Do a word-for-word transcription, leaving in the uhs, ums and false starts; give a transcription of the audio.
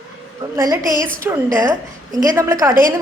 അപ്പം നല്ല ടേസ്റ്റുണ്ട്. എങ്കിലും നമ്മൾ കടയിൽ നിന്ന്.